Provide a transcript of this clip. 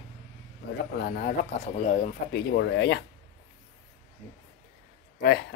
Nó rất là thuận lợi phát triển cho bộ rễ nha. Đây.